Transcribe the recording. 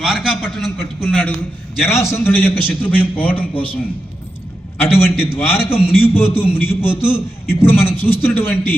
ద్వారకాపట్టణం కట్టుకున్నాడు జరాసంధుడి యొక్క శత్రుభయం పోవటం కోసం. అటువంటి ద్వారక మునిగిపోతూ మునిగిపోతూ ఇప్పుడు మనం చూస్తున్నటువంటి